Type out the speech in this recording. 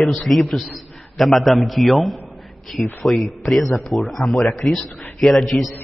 Os livros da Madame Guyon, que foi presa por amor a Cristo, e ela disse: